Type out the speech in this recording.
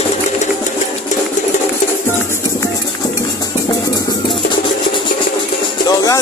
Don.